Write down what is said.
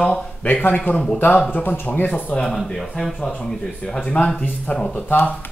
Mechanical은 뭐다? 무조건 정해서 써야만 돼요. 사용처가 정해져 있어요. 하지만 디지털은 어떻다?